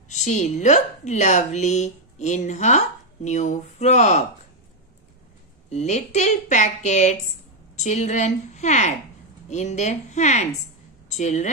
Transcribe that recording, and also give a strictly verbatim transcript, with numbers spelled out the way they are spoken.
She looked lovely in her new frock. Little packets children had in their hands. Children.